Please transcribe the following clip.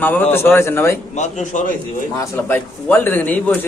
মা বাবা তো সরাইছেন না ভাই? মাত্র সরাইছি ভাই। মাশাআল্লাহ ভাই, কোয়ালিটি দেখেন এই বয়সে।